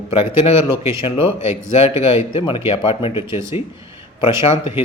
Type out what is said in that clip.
ప్రగతినగర్ లొకేషన్లో ఎగ్జాక్ట్గా అయితే మనకి అపార్ట్మెంట్ వచ్చేసి ప్రశాంత్.